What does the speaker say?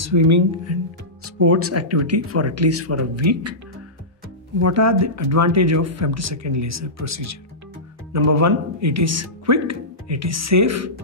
Swimming and sports activity for at least for a week. What are the advantage of femtosecond laser procedure? Number one, it is quick, it is safe.